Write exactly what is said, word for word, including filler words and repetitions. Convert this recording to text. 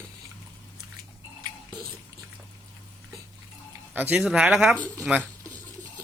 เอาชิ้นสุดท้ายแล้วครับ มา